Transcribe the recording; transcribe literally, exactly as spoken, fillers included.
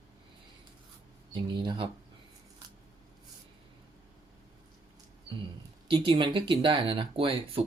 อย่างนี้นะครับ อืมจริงๆมันก็กินได้นะนะกล้วยสุก